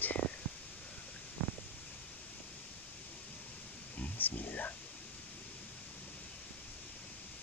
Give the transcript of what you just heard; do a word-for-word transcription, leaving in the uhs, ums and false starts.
Bismillah.